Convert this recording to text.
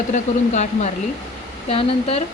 एकत्र करून गाठ मारली. त्यानंतर.